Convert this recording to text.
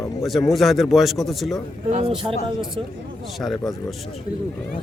আচ্ছা, মুজাহিদের বয়স কত ছিল? 5.5 বছর। 5.5 বছর।